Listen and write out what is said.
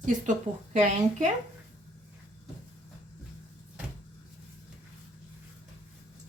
Тісто пухкеньке.